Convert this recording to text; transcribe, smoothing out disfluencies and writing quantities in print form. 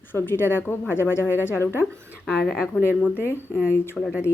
সবজিটা দেখো ভাজা ভাজা হয়ে গেছে আলুটা, আর এখন এর মধ্যে এই ছোলাটা দিয়ে।